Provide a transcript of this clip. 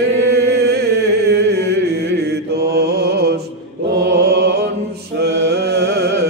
Τον σε.